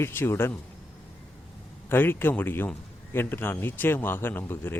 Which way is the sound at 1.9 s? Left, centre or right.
Left.